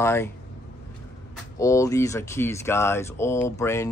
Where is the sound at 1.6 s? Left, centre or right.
Centre.